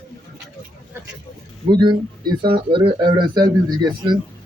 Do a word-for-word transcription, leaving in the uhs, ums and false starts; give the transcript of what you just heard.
Bugün İnsan Hakları Evrensel Bildirgesi'nin